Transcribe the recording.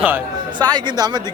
হয় চাই কিন্তু আমার দিকে।